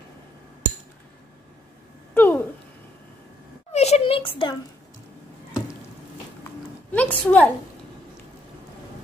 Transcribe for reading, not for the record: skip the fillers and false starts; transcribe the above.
2. We should mix them. Mix well.